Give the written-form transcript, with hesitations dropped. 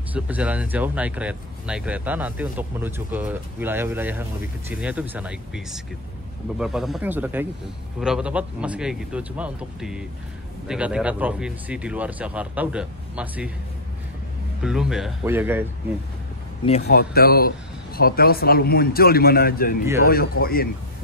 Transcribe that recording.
Perjalanan jauh naik kereta, nanti untuk menuju ke wilayah-wilayah yang lebih kecilnya itu bisa naik bis gitu. Beberapa tempat yang sudah kayak gitu. Beberapa tempat masih kayak gitu, cuma untuk di tingkat-tingkat provinsi di luar Jakarta udah masih belum ya. Oh ya guys, nih hotel selalu muncul di mana aja ini. Iya. Toyoko Inn.